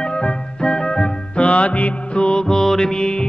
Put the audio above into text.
Ha ditto 'o core mio.